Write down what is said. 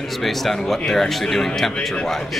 Based on what they're actually doing temperature-wise.